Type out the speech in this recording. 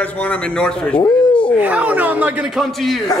Guys want them in Northridge. Ooh. Hell no, I'm not going to come to you.